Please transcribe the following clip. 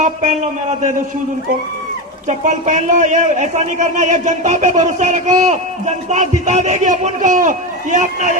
आप पहन लो, मेरा दे दो शूज उनको, चप्पल पहन लो। ये ऐसा नहीं करना, ये जनता पे भरोसा रखो, जनता जिता देगी अपन को। ये अपना।